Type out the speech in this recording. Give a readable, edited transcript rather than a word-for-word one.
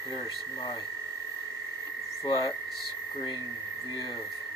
Here's my flat screen view of